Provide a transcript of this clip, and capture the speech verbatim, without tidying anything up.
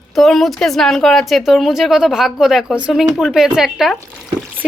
তরমুজকে স্নান করাচ্ছে। তরমুজের কত ভাগ্য দেখো, সুইমিং পুল পেয়েছে একটা।